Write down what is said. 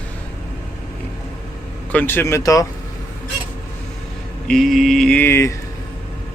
Kończymy to. I.